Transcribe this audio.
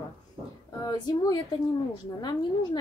Зимой это не нужно. Нам не нужно.